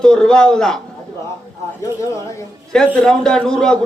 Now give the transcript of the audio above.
ரூபா தான். சேர்த்து ரவுண்டா 100 ரூபா.